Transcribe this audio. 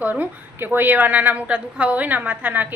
કરું કે કોઈ એવા નાના મોટા દુખાવો હોય ને માથાના કે.